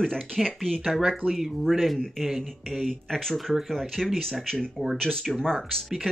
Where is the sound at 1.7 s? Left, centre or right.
Centre.